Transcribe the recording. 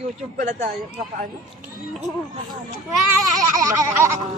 YouTube pala tayo. Baka ano? Baka.